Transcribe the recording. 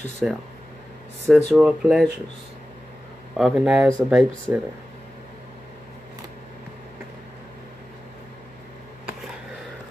Yourself. Sensual pleasures. Organize a babysitter.